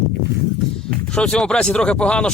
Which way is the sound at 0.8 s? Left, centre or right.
Centre.